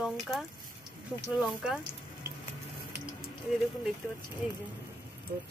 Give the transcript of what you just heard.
লঙ্কা, শুকনো লঙ্কা, এই যে দেখুন দেখতে পাচ্ছেন, এই যে।